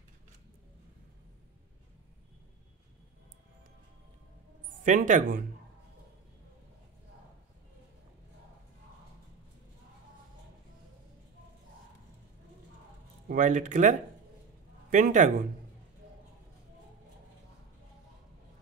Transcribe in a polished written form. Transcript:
Pentagon. Violet color, pentagon.